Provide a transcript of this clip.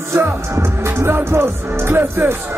Νάρκος, κλέφτες.